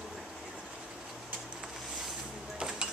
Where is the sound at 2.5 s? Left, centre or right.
Centre.